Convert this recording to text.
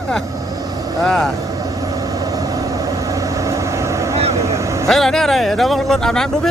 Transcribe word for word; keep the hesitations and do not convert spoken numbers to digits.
อ่า ใช่ไรเนี่ยอะไรเดี๋ยวรถอาบน้ำดูพี่.